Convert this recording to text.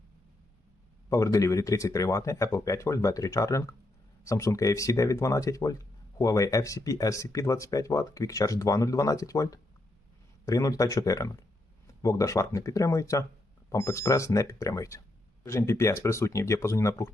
Power Delivery 33 Вт, Apple 5 В, Battery Charging, Samsung AFC 9 12 В, Huawei FCP, SCP 25 Вт, Quick Charge 2.0 12 В, 3.0 та 4.0. VOOC Dash Warp не підтримується, Pump Express не підтримується. Режим PPS присутній в діапазоні напруг.